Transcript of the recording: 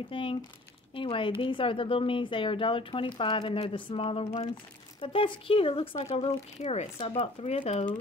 Everything. Anyway, these are the little minis. They are $1.25, and they're the smaller ones. But that's cute. It looks like a little carrot. So I bought three of those.